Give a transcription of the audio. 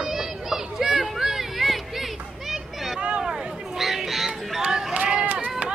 Cheer for the Yankees!